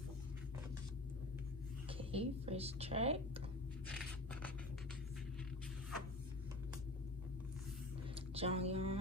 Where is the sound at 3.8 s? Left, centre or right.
Centre.